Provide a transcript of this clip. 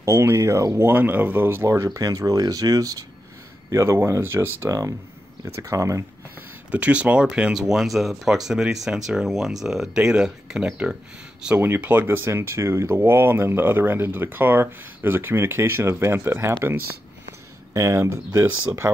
Only one of those larger pins really is used. The other one is just, it's a common. The two smaller pins, one's a proximity sensor and one's a data connector. So when you plug this into the wall and then the other end into the car, there's a communication event that happens, and this power